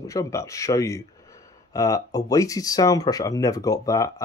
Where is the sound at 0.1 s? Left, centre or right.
Centre.